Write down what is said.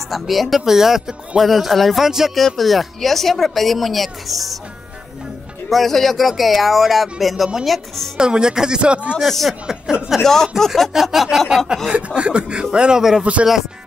También. ¿Qué pedía? Bueno, en la infancia, ¿qué pedía? Yo siempre pedí muñecas. Por eso yo creo que ahora vendo muñecas. Las muñecas sí son. No. Bueno, pero pues se las.